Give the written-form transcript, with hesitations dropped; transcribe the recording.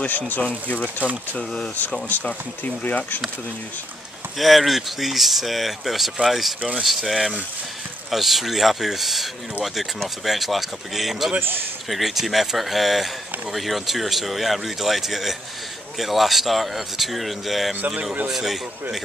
Congratulations on your return to the Scotland starting team. Reaction to the news? Yeah, really pleased. Bit of a surprise, to be honest. I was really happy with what I did coming off the bench the last couple of games, and it's been a great team effort over here on tour. So yeah, I'm really delighted to get the last start of the tour, and hopefully make a